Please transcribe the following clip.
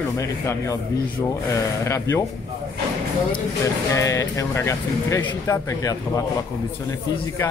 Lo merita a mio avviso Rabiot, perché è un ragazzo in crescita, perché ha trovato la condizione fisica.